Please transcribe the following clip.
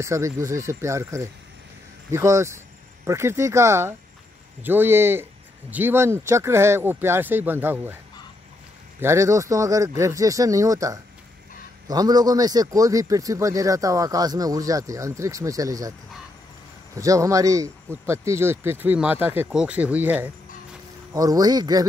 सब एक दूसरे से प्यार करें, because प्रकृति का जो ये जीवन चक्र है वो प्यार से ही बंधा हुआ है। प्यारे दोस्तों, अगर ग्रेविटेशन नहीं होता तो हम लोगों में से कोई भी पृथ्वी पर नहीं रहता, वो आकाश में उड़ जाते, अंतरिक्ष में चले जाते। तो जब हमारी उत्पत्ति जो इस पृथ्वी माता के कोख से हुई है और वही।